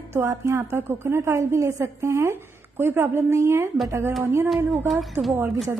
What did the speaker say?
तो आप यहाँ पर कोकोनट ऑयल भी ले सकते हैं, कोई प्रॉब्लम नहीं है, बट अगर ऑनियन ऑयल होगा तो वो और भी ज़्यादा।